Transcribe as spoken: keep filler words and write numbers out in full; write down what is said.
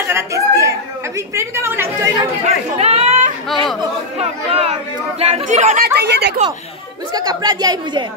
ज़्यादा टेस्टी है। अभी प्रेमिका बाबू लांजी होना चाहिए, देखो उसका कपड़ा दिया ही मुझे।